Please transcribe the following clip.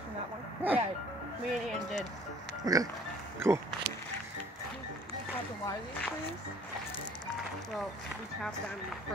From that one? Huh. Yeah, me and Ian did. Okay, cool. We tapped a lot of these trees. Well, we tapped them.